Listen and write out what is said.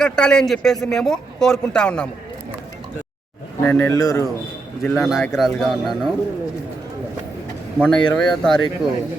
కట్టాలి అని చెప్పేసి మేము కోరుకుంటా ఉన్నాము. నేను నెల్లూరు జిల్లా నాయకురాలుగా ఉన్నాను. మొన్న 20వ తారీఖు.